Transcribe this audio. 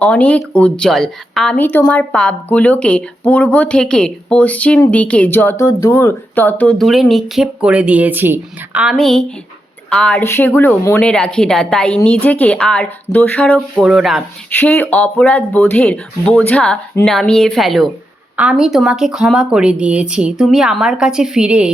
অনেক উজ্জ্বল। আমি তোমার পাপগুলোকে পূর্ব থেকে পশ্চিম দিকে যত দূর তত দূরে নিক্ষেপ করে দিয়েছি। আমি আর সেগুলো মনে রাখি না, তাই নিজেকে আর দোষারোপ করো না। সেই অপরাধ বোধের বোঝা নামিয়ে ফেলো। আমি তোমাকে ক্ষমা করে দিয়েছি, তুমি আমার কাছে ফিরে।